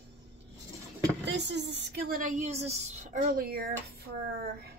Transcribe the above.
This is the skillet I used this earlier for